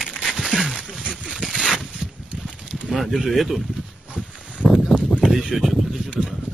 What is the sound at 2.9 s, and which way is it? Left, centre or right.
Speech, centre.